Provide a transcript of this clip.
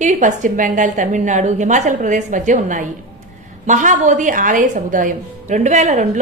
ఇవి పశ్చిమ బెంగాల్, తమిళనాడు, హిమాచల్ ప్రదేశ్ మధ్య ఉన్నాయి. మహాబోధి ఆలయ సముదాయం 2002లో.